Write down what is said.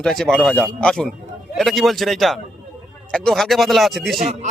চাইছে 12,000। আসুন, এটা কি বলছেন? এইটা একদম হালকা পাতলা আছে, দেশি।